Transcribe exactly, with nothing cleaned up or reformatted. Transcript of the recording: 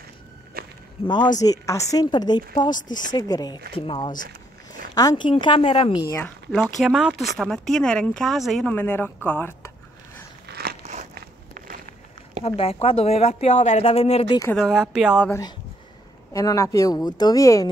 Mosi ha sempre dei posti segreti, Mosi. Anche in camera mia. L'ho chiamato stamattina, era in casa, io non me ne ero accorta. Vabbè, qua doveva piovere, da venerdì che doveva piovere e non ha piovuto. Vieni.